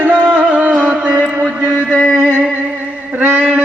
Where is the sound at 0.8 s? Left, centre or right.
Right.